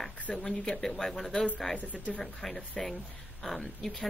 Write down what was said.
So when you get bit by one of those guys, it's a different kind of thing. You can